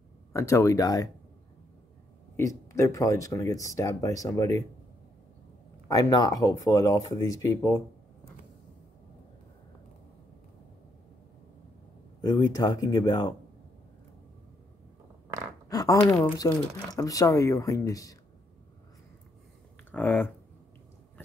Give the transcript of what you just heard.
Until we die. They're probably just going to get stabbed by somebody. I'm not hopeful at all for these people. What are we talking about? Oh no, I'm sorry. I'm sorry, Your Highness.